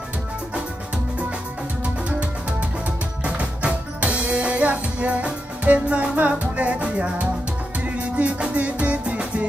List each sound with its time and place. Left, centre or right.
2.0 s music: right